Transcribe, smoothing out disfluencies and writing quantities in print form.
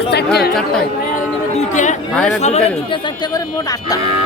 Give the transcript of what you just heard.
হ্যাঁ, চারটায়। ভাইয়ারা নেবে দুইটা। ভাইয়েরা দুইটা নেবে। দুইটা চারটা করে মোট আটটা।